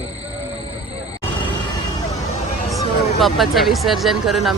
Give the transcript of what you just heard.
So बाप्पाचं विसर्जन करून आम्ही.